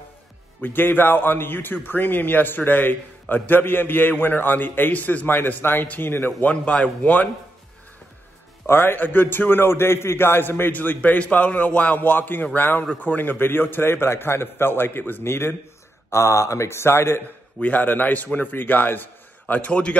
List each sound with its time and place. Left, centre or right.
0.6 s a man's voice: left
6.5 s a man's voice: centre
8.6 s a man's voice: left
16.1 s a man's voice: left
17.6 s a man's voice: left